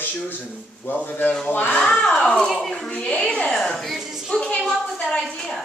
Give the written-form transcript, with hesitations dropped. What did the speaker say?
Shoes and welded that all together. Wow, creative. Who came up with that idea?